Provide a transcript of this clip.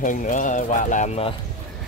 Hưng nữa qua làm.